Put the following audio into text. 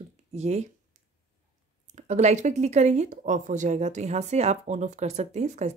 ये अगर लाइट पर क्लिक करेंगे तो ऑफ हो जाएगा। तो यहाँ से आप ऑन ऑफ कर सकते हैं इसका।